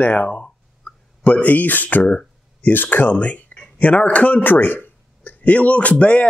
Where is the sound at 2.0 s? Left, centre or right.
Left.